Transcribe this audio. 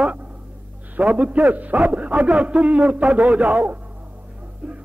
सब के सब अगर तुम मुर्तद हो जाओ।